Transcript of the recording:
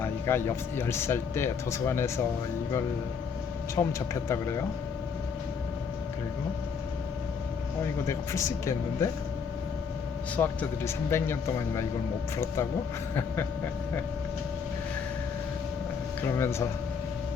아이가 10살 때 도서관에서 이걸 처음 접했다 그래요. 그리고 이거 내가 풀 수 있겠는데? 수학자들이 300년 동안이나 이걸 못 풀었다고? 그러면서.